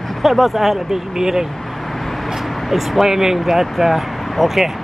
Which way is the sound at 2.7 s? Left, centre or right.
Centre.